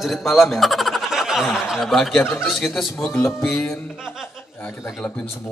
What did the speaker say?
Jerit malam ya. Nah, bagian terus kita semua gelepin. Ya, kita gelepin semua.